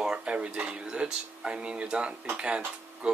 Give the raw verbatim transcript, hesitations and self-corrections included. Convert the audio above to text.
For everyday usage. I mean, you don't, you can't go.